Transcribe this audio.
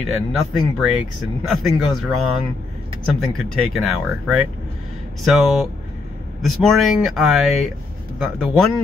And nothing breaks and nothing goes wrong, something could take an hour, right? So this morning, the one